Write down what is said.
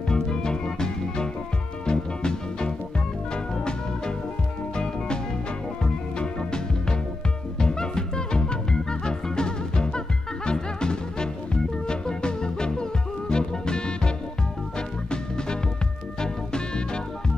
(no speech)